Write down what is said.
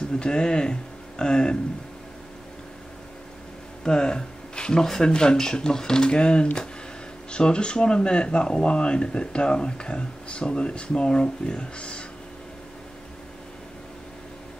Of the day. There, nothing ventured, nothing gained. So I just want to make that line a bit darker so that it's more obvious.